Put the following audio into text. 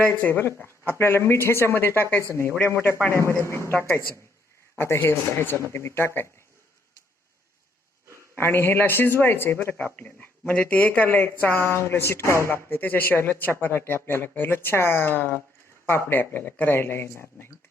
करायचं आहे बरं का. आपल्याला मीठ ह्याच्यामध्ये टाकायचं नाही, एवढ्या मोठ्या पाण्यामध्ये मीठ टाकायचं नाही. आता हे बघा, ह्याच्यामध्ये मी टाकायला आणि ह्याला शिजवायचं आहे बरं का आपल्याला. म्हणजे ते एकाला एक चांगलं चिटकावं लागतं, त्याच्याशिवाय लच्छा पराठे आपल्याला, लच्छा पापडे आपल्याला करायला येणार नाहीत.